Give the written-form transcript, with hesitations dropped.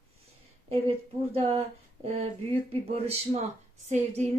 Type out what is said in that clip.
Evet, burada büyük bir barışma, sevdiğiniz